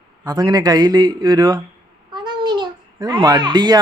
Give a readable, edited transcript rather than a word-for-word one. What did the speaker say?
അതെങ്ങനെ കയ്യിൽ വരുക? അതെങ്ങനെയാ? ഇത് മടിയാ.